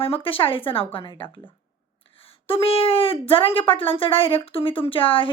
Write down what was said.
मग त्या शाळेचं नाव का नाही टाकलं तुम्ही? जरांगे पाटलांचं डायरेक्ट तुम्ही तुमच्या.